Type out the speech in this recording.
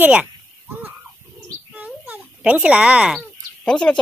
சரியா? பென்சிலா? பென்சில் வச்சு.